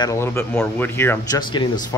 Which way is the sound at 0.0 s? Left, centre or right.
Centre.